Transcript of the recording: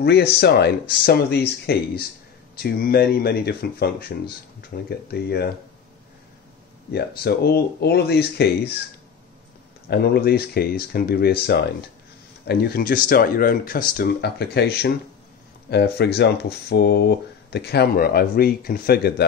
Reassign some of these keys to many, many different functions. I'm trying to get the... yeah, so all of these keys and all of these keys can be reassigned. And you can just start your own custom application. For example, for the camera, I've reconfigured that.